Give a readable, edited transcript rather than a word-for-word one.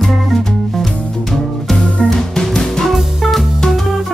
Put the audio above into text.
(no speech)